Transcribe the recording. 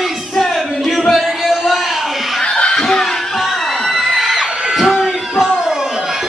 27, you better get loud. 25, 24.